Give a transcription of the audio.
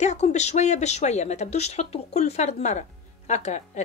تاعكم بشوية بشوية، ما تبدوش تحطوا كل فرد مرة هكا.